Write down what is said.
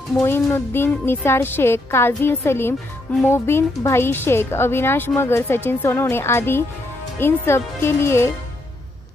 मोइनुद्दीन निसार शेख, काजी सलीम, मोबिन भाई शेख, अविनाश मगर, सचिन सोनवणे आदि. इन सब के लिए.